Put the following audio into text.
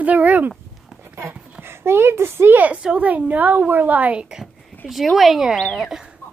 The room. They need to see it so they know we're like doing it.